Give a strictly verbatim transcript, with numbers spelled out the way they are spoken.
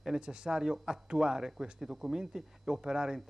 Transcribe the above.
È necessario attuare questi documenti e operare in